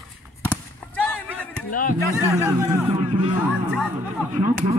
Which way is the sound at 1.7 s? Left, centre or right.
Left.